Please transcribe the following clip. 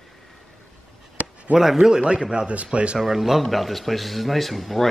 What I really like about this place, or I love about this place, is it's nice and bright.